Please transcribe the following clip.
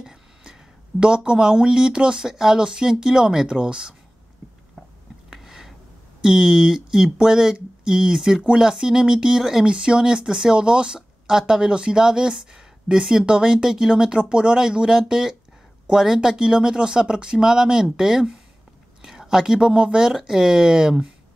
2,1 litros a los 100 kilómetros. Y circula sin emitir emisiones de CO2 hasta velocidades de 120 kilómetros por hora y durante 40 kilómetros aproximadamente. Aquí podemos ver.